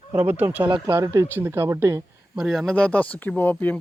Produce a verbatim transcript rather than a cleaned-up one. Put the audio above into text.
ప్రభుత్వం చాలా క్లారిటీ ఇచ్చింది కాబట్టి మరి అన్నదాత సుఖీభవ పిఎం.